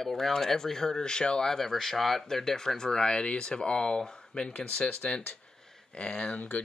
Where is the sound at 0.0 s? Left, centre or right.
Centre.